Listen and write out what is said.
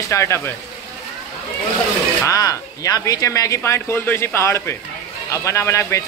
Startup है। हाँ, यहाँ बीच में मैगी पॉइंट खोल दो इसी पहाड़ पे, अब बना बना के बेचो।